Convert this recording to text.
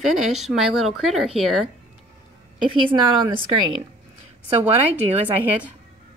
Finish my little critter here if he's not on the screen. So what I do is I hit